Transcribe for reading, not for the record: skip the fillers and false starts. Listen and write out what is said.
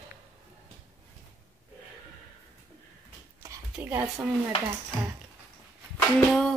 I think I have some in my backpack. No.